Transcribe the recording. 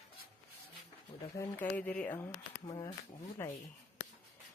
Daghan kayo diri ang mga gulay.